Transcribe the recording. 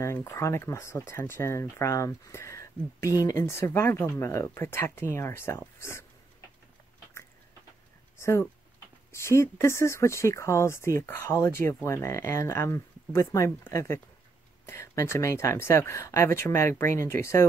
Chronic muscle tension from being in survival mode, protecting ourselves. So this is what she calls the ecology of women. And I'm with my, I've mentioned many times, so I have a traumatic brain injury. So